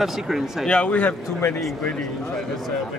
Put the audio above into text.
Have secret inside. Yeah, we have too many ingredients inside. That's